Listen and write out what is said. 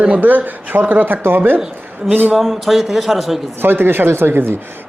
এর মধ্যে শর্করা থাকতে হবে মিনিমাম 6 থেকে 6.5 কেজি। 6 থেকে 6.5 কেজি।